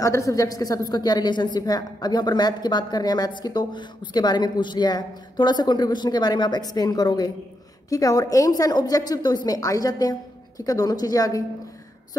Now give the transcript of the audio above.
Other subjects के साथ उसका क्या रिलेशनशिप है। अब यहाँ पर मैथ की बात कर रहे हैं, मैथ्स की, तो उसके बारे में पूछ लिया है। थोड़ा सा कंट्रीब्यूशन के बारे में आप एक्सप्लेन करोगे, ठीक है। और AIIMS and objective तो इसमें आ ही जाते हैं, ठीक है, दोनों चीज़ें आ गई। सो।